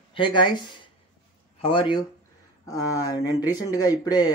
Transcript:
Hey guys, how are you? నేను రీసెంట్గా ఇప్పుడే